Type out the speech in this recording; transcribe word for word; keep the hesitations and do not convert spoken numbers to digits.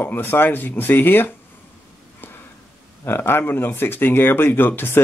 On the side, as you can see here. Uh, I'm running on sixteen gig, I believe you go up to